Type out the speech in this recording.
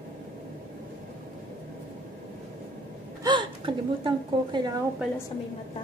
Kalimutan ko, kailangan ko pala sa may mata.